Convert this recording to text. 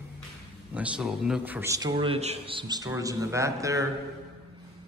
Nice little nook for storage, some storage in the back there.